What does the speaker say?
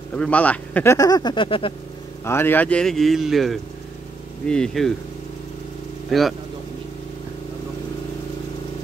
Tapi malas. Ha, ni rajin ni gila. Ni he. Tengok.